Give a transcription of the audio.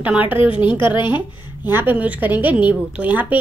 टमाटर यूज नहीं कर रहे हैं, यहाँ पे हम यूज करेंगे नींबू। तो यहाँ पे